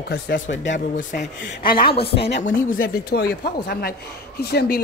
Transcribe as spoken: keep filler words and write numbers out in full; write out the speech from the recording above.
Because that's what Deborah was saying. And I was saying that when he was at Victoria Post. I'm like, he shouldn't be.